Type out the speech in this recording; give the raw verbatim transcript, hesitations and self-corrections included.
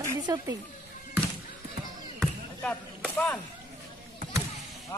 Di syuting. Angkat depan.